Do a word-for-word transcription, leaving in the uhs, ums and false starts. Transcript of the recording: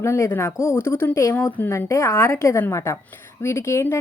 లేదు నాకు. ఉతుకుతుంటే ఏమవుతుందంటే ఆరట్లేదనమాట. వీడికి ఏంటంటే.